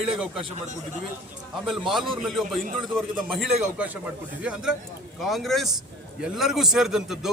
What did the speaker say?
ಮಹಿಳೆಗೆ ಅವಕಾಶ ಮಾಡಿಕೊಟ್ಟಿದ್ವಿ. ಆಮೇಲೆ ಮಾಲೂರಿನಲ್ಲಿ ಒಬ್ಬ ಹಿಂದುಳಿದ ವರ್ಗದ ಮಹಿಳೆಗೆ ಅವಕಾಶ ಮಾಡಿಕೊಟ್ಟಿದ್ವಿ. ಅಂದ್ರೆ ಕಾಂಗ್ರೆಸ್ ಎಲ್ಲರಿಗೂ ಸೇರಿದಂಥದ್ದು.